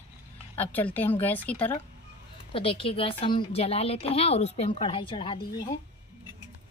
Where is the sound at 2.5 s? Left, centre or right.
Left.